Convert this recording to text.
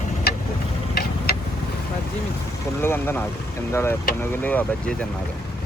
బజ్జీ ఫుల్గా ఉంది నాకు. ఇందాక పునుగులు ఆ బజ్జీ తిన్నాక.